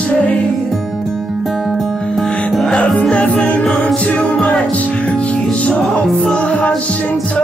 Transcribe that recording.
I've never known too much. He's a hopeful hushing.